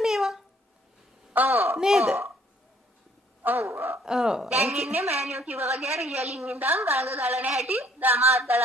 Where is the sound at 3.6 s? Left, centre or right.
Right.